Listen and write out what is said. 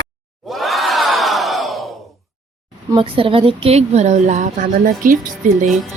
मग सर्वांनी केक भरवला, मामांना गिफ्ट्स दिले.